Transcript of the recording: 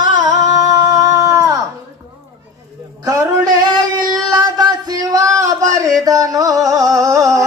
ಕರುಣೆ ಇಲ್ಲದ ಶಿವ ಬರಿದನೋ.